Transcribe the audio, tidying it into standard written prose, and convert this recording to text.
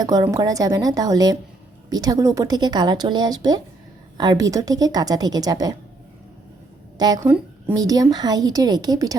গরম করা যাবে না, তাহলে পিঠাগুলো উপর থেকে কালার চলে আসবে আর ভিতর থেকে কাঁচা থেকে যাবে। তা এখন মিডিয়াম হাই হিটে রেখে পিঠা।